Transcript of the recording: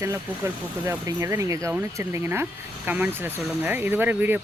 பூக்கள் பூக்குது அப்படிங்கிறத நீங்கள் கவனிச்சிருந்தீங்கன்னா கமெண்ட்ஸில் சொல்லுங்கள். இதுவரை வீடியோ.